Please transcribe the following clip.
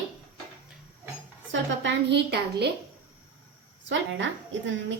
ಸ್ವಲ್ಪ PAN heat ಆಗಲಿ, ಸ್ವಲ್ಪ ಬೇಡ ಇದನ್ನು.